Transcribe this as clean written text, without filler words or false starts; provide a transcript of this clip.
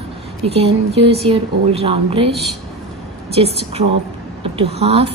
You can use your old round brush, just crop up to half.